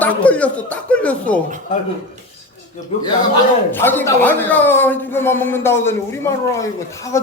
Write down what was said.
딱 걸렸어, 딱 걸렸어. 얘가 자기 마누라 해준 것만 먹는다 하더니 우리 마누라 이거 다.